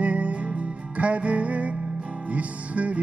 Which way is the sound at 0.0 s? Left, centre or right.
Right.